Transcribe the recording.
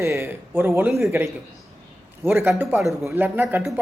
ஒரு ஒழுங்கு கிடைக்கும், ஒரு கட்டுப்பாடு இருக்கும். இல்லாட்டினா கட்டுப்பாடு.